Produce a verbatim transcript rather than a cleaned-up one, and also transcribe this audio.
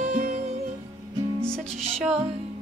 Such a short.